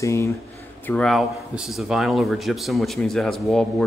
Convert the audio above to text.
Seen throughout. This is a vinyl over gypsum, which means it has wallboard.